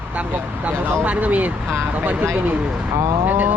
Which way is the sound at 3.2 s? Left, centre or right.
Right.